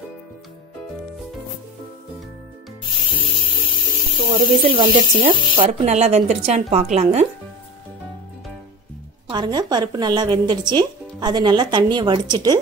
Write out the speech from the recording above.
ஒரு விசில் வந்துடுச்சுங்க. பருப்பு நல்லா வெந்துருச்சான்னு பார்க்கலாங்க. பாருங்க, பருப்பு நல்லா வெந்துடுச்சு. அது நல்லா தண்ணியை வடிச்சிட்டு.